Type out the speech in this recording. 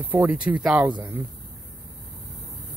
42,000.